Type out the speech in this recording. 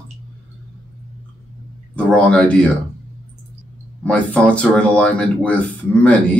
The wrong idea. My thoughts are in alignment with many.